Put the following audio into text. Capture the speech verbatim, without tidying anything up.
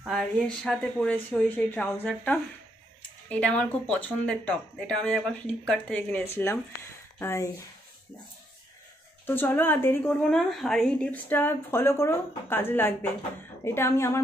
আর এর সাথে পরেছি ওই সেই ট্রাউজারটা। এটা আমার খুব পছন্দের টপ, এটা আমি একবার ফ্লিপকার্ট থেকে কিনেছিলাম। এই তো চলো আর দেরি করবো না, আর এই টিপসটা ফলো করো, কাজে লাগবে। এটা আমি আমার।